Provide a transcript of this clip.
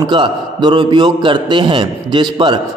उनका दुरुपयोग करते हैं, जिस पर।